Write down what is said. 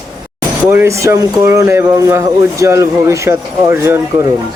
পরিশ্রম করুন এবং উজ্জ্বল ভবিষ্যৎ অর্জন করুন।